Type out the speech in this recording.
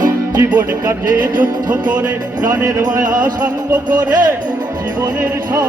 জীবন কাটে যুদ্ধ করে, প্রাণের মায়া সাঙ্গ করে, জীবনের।